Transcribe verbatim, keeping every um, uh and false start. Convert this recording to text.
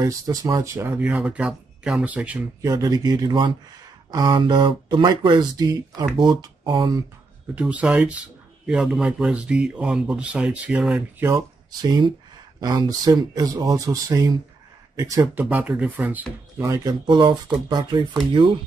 Is this much, and you have a cap camera section here, dedicated one, and uh, the micro S D are both on the two sides. We have the micro S D on both sides, here and here, same, and the SIM is also same except the battery difference. Now I can pull off the battery for you.